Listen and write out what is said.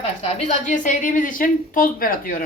Arkadaşlar, biz acıyı sevdiğimiz için toz biber atıyorum.